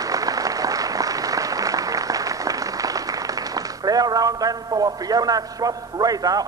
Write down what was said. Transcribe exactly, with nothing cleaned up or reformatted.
Clear round then for Fiona Schwab-Razor.